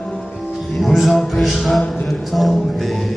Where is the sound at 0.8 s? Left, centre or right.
Centre.